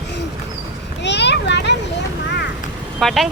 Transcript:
రే వడలు లేమా? పటం.